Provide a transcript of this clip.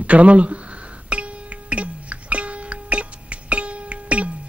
കിടന്നോളൂ.